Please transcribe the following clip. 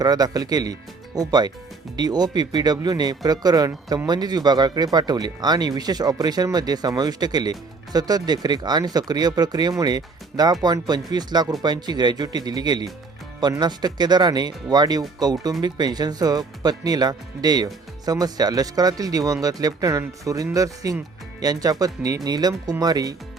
तक्रार दाखल केली. उपाय: DOPPWने प्रकरण संबंधित विभागाकडे पाठवले आणि विशेष ऑपरेशनमध्ये समाविष्ट केले. सतत देखरेख आणि सक्रिय प्रक्रियेमुळे 10.25 लाख रुपयांची ग्रॅच्युइटी दिली गेली. 50% दराने वाढीव कौटुंबिक पेन्शनसह पत्नीला देय. समस्या: लष्करातील दिवंगत लेफ्टनंट सुरिंदर सिंग यांच्या पत्नी नीलम कुमारी.